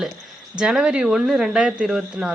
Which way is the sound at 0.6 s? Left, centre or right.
Centre.